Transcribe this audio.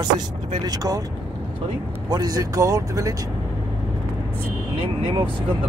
What's this village called? Sorry? What is it called, the village? Name of Sikandra.